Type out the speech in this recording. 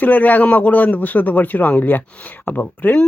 சிலர் வேகமாக கூட அந்த புஸ்தகத்தை படிச்சிருவாங்க இல்லையா? அப்போ